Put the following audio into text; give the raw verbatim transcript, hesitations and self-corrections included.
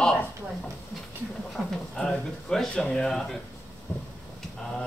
Uh, good question, yeah. Uh,